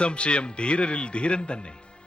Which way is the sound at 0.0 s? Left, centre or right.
Left.